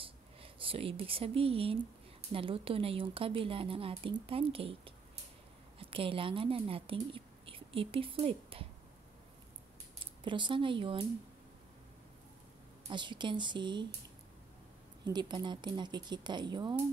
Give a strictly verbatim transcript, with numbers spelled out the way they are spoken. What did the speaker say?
So, ibig sabihin, naluto na yung kabila ng ating pancake. At kailangan na nating i-flip. Pero sa ngayon, as you can see, hindi pa natin nakikita yung